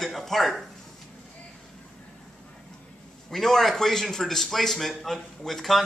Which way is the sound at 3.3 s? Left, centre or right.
Centre.